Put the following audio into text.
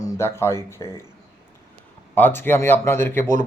দেখায় খেল। আজকে আমি আপনাদেরকে বলবো।